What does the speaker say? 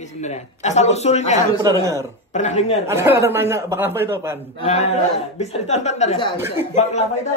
Sebenarnya. Asal usulnya. Aku pernah dengar. Pernah dengar. Ada nanya baklava itu apaan? Nah, bisa ditonton ntar ya. Bisa. Baklava itu.